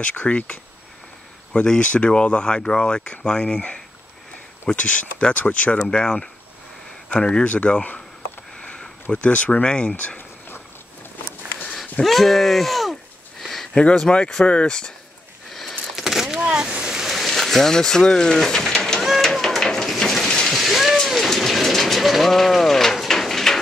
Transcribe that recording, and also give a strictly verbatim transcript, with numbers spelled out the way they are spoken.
Creek, where they used to do all the hydraulic mining, which is, that's what shut them down a hundred years ago. But this remains. Okay, here goes Mike first. Down the sluice. Whoa.